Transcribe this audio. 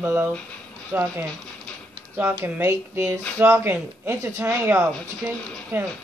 Below so I can make this, so I can entertain y'all. But you can.